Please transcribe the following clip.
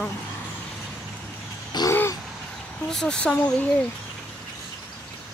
Also some over here.